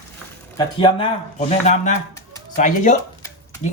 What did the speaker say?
กระเทียมนะ ผมแนะนำนะ ใส่เยอะๆ